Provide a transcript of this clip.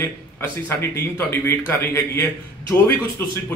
اسیں ساڈی ٹیم تہاڈی ویٹ کر رہی ہیگی ہے۔ جو وی کجھ تسیں۔